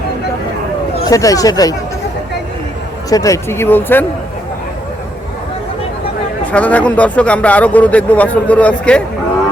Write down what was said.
সেটাই সেটাই সেটাই ঠিকই বলছেন। সাথে থাকুন দর্শক, আমরা আরো গরু দেখবো, বাছুর গরু আজকে।